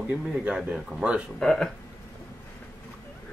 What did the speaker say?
Give me a goddamn commercial, bro.